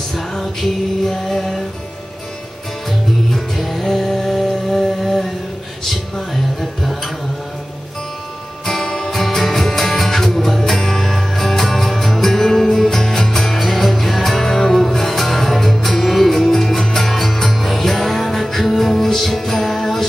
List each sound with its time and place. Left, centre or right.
0.3 s music: centre
3.3 s music: centre
8.6 s music: centre
9.1 s music: centre